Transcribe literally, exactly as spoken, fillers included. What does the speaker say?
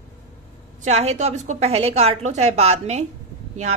चाहे तो आप इसको पहले काट लो चाहे बाद में। यहाँ।